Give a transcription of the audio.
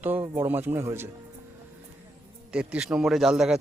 তো বড় মাছ মনে হয়েছে। 33 নম্বরে জাল দেখা।